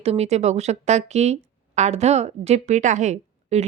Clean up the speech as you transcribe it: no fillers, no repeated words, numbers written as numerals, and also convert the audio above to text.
तुम्ही ते बघू शकता की अर्धं जे पीठ आहे.